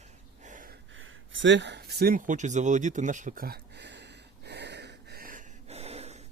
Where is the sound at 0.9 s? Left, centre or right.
Right.